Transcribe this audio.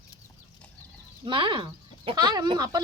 మా కారం.